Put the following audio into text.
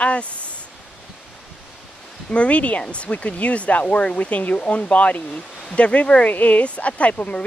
As meridians, we could use that word within your own body. The river is a type of